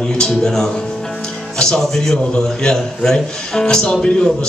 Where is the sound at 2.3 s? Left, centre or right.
Centre.